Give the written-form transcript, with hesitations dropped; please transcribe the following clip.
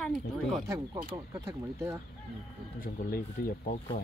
Có thay cũng có thay cũng đi tế á. Trong cái ly của tôi giờ bao coi.